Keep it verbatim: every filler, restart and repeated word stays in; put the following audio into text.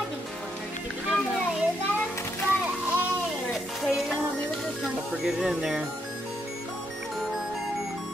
Okay, you're gonna help me with this one. Don't forget it in there.